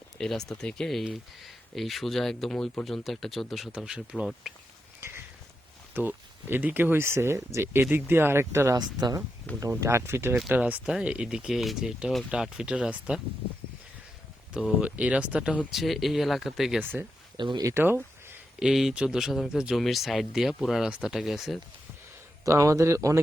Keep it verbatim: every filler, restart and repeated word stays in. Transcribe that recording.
এই রাস্তা থেকে এই এই সোজা একদম ওই পর্যন্ত একটা চোদ্দ শতাংশের প্লট। তো এদিকে হইছে যে এদিক দিয়ে আরেকটা রাস্তা, মোটামুটি আট ফিটের একটা রাস্তা, এদিকে এই যে এটাও একটা আট ফিটের রাস্তা। তো এই রাস্তাটা হচ্ছে এই এলাকাতে গেছে এবং এটাও এই চোদ্দ শতাংশ জমির সাইড দিয়া পুরা রাস্তাটা গেছে। তো আমাদের অনেক।